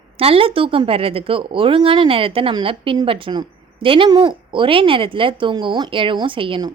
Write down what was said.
நல்ல தூக்கம் பெறறதுக்கு ஒழுங்கான நேரத்தை நம்மளை பின்பற்றணும். தினமும் ஒரே நேரத்தில் தூங்கவும் எழவும் செய்யணும்.